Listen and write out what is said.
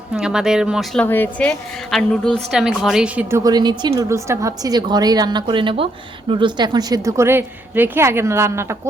আমাদের মশলা হয়েছে। আর নুডলসটা আমি ঘরেই সিদ্ধ করে নিচ্ছি। নুডলসটা ভাবছি যে ঘরেই রান্না করে নেব। নুডলসটা এখন সিদ্ধ করে রেখে আগে রান্নাটা।